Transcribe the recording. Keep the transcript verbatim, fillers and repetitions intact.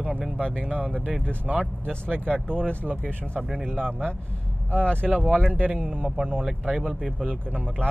அப்படின்னு பார்த்தீங்கன்னா வந்துட்டு it is not just like a tourist locations அப்படின்னு இல்லாமல் சில வாலண்டியரிங் நம்ம பண்ணுவோம். லைக் ட்ரைபல் பீப்புளுக்கு நம்ம கிளாஸ்.